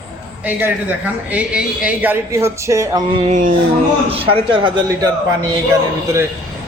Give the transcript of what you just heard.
এই গাড়িটি দেখান। এই এই এই গাড়িটি হচ্ছে 4500 লিটার পানি এই গাড়ির ভিতরে।